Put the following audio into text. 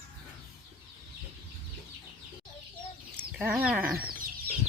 ค่ะ